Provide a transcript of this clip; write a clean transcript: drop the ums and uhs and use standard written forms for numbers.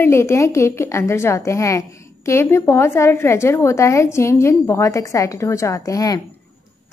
लेते हैं, केव के अंदर जाते हैं। केव में बहुत सारा ट्रेजर होता है। जेम जिन बहुत एक्साइटेड हो जाते हैं।